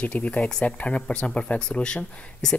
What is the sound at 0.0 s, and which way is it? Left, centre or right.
Speech, left.